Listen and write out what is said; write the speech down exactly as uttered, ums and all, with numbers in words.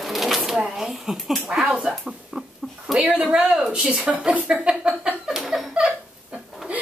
This way. Wowza. Clear the road. She's coming through.